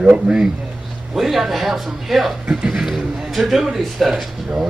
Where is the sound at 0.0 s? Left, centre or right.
Right.